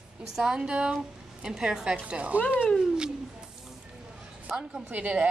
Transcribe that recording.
Usando imperfecto. Woo! Uncompleted.